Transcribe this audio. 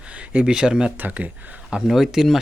এই ভিসার মেয়াদ থাকে। আপনি ওই 3 মাস।